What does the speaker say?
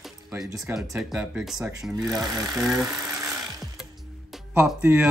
But you just gotta take that big section of meat out right there. Pop the